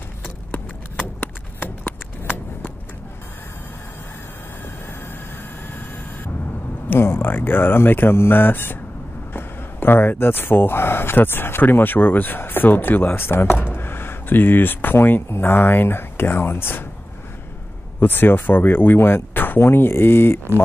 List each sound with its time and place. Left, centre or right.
0.5 s clip-clop: left
7.0 s speech: left
13.6 s a sound: left
15.4 s speech: left
18.0 s speech: left